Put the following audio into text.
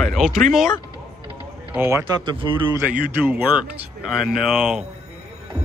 Right. Oh, three more? Oh, I thought the voodoo that you do worked. I know.